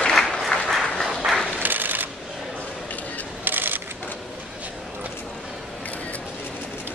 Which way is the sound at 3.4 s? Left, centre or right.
Right.